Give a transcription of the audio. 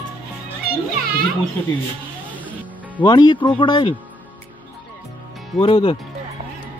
इसकी पूंछ कटी हुई है। वाणी ये क्रोकोडाइल वो रहे उधर।